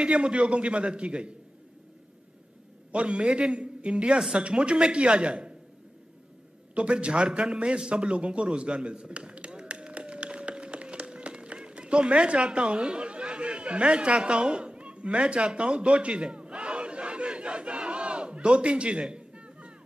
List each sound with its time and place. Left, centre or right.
0.0 s a man's voice: right
2.9 s a man's voice: right
6.7 s a man's voice: right
8.5 s a sound: right